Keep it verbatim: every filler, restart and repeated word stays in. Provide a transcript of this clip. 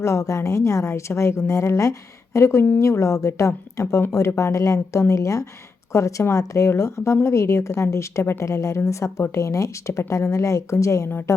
വ്ളോഗാണ്. ഞായറാഴ്ച വൈകുന്നേരമുള്ള ഒരു കുഞ്ഞു വ്ളോഗ് കേട്ടോ. അപ്പം ഒരുപാട് ലെങ്ത് ഒന്നുമില്ല, കുറച്ച് മാത്രമേ ഉള്ളൂ. അപ്പോൾ നമ്മൾ വീഡിയോ ഒക്കെ കണ്ട് ഇഷ്ടപ്പെട്ടാൽ എല്ലാവരും ഒന്ന് സപ്പോർട്ട് ചെയ്യണേ. ഇഷ്ടപ്പെട്ടാലൊന്ന് ലൈക്കും ചെയ്യണം കേട്ടോ.